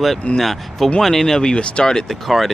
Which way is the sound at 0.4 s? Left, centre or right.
Centre.